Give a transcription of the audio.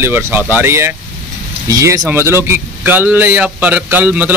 बरसात आ रही है। ये समझ लो कि कल या पर कल मतलब।